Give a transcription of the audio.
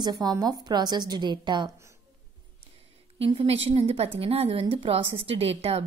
Is a form of processed data. Information வந்து பார்த்தீங்கன்னா அது வந்து ப்ராசஸ்டு டேட்டா.